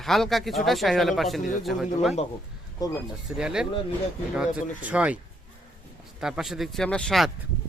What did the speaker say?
হালকা কিছুটা শাহিওয়ালের পার্সেন্টেজ হচ্ছে হয়তো বা। লম্বা, খুব খুব লম্বা। সিরিয়ালের এটা হচ্ছে 6। তার পাশে দেখছি আমরা 7।